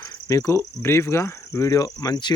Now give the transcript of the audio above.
మీకు బ్రీఫ్గా వీడియో మంచిగా.